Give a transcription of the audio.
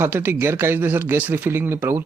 ખાતેથી ગેરકાયદેસર ગેસ રિફિલિંગની પ્રવૃત્તિ.